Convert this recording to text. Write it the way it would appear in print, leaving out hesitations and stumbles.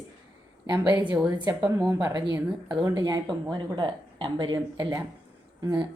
Number ചോദിച്ചപ്പം മോൻ പറഞ്ഞു തന്നു. അതുകൊണ്ട് ഞാനിപ്പം മോന് കൂടെ നമ്പരും എല്ലാം അങ്ങ്.